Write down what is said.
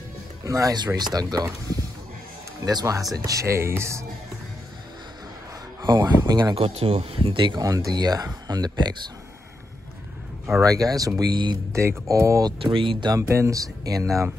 Nice race duck though. This one has a chase. Oh, we're gonna go to dig on the pegs. All right, guys, we dig all three dump bins, and